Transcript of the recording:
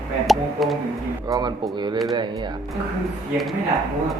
8 โมงตรงถึงกี่ ก็มันปลุกอยู่เรื่อยๆอย่างเงี้ย ก็คือเสียงไม่ดับกูอะ